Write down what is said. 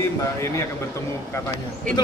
Mbak Yeni akan bertemu katanya. Betul.